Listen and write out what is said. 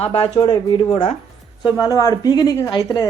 Batch వాడే వీడు కూడా. సో మళ్ళీ వాడు పీకి నీకు అయితే.